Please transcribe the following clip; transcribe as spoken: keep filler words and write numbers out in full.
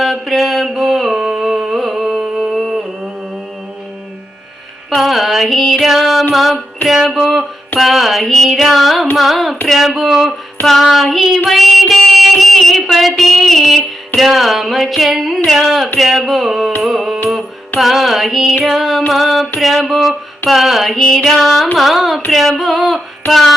ప్రభో. పాహి రామ ప్రభో, పాహి రామ ప్రభో, పాహి వైదేహీపతి రామచంద్ర ప్రభో. పాహి రామ ప్రభో, పాహి రామ ప్రభో.